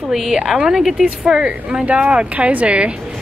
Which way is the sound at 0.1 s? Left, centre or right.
Centre.